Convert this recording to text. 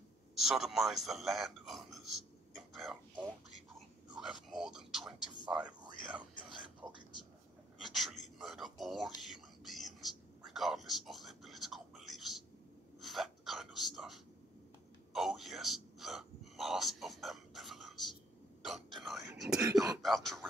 Sodomize the landowners. Impale all people who have more than 25 real in their pocket. Literally murder all human beings, regardless of their political beliefs. That kind of stuff. Oh yes, the Mask of Ambivalence. Don't deny it. You're about to